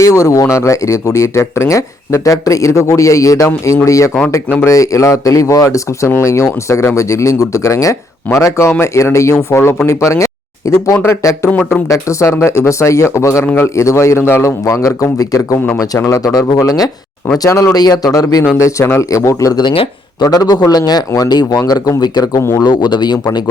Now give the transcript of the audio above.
ஒரு ஓனரில் இருக்கக்கூடிய டிராக்டருங்க. இந்த டிராக்டர் இருக்கக்கூடிய இடம், எங்களுடைய கான்டாக்ட் நம்பரு எல்லாம் தெளிவாக டிஸ்கிரிப்ஷன்லையும் இன்ஸ்டாகிராம் பேஜ்லையும் கொடுத்துக்கிறேங்க. மறக்காமல் இரண்டையும் ஃபாலோ பண்ணி பாருங்க. இது போன்ற டிராக்டர் மற்றும் டிராக்டர் சார்ந்த விவசாய உபகரணங்கள் எதுவாக இருந்தாலும் வாங்கறக்கும் விற்கிறக்கும் நம்ம சேனலை தொடர்பு கொள்ளுங்க. நம்ம சேனலுடைய தொடர்பின் வந்து சேனல் எபோட்டில் இருக்குதுங்க. தொடர்பு கொள்ளுங்க. வண்டி வாங்கறக்கும் விற்கிறக்கும் முழு உதவியும் பண்ணி.